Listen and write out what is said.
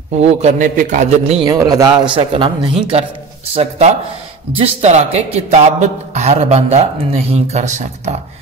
वो करने पे कादिर नहीं है और अदा ऐसा कलाम नहीं कर सकता, जिस तरह के किताबत हर बंदा नहीं कर सकता।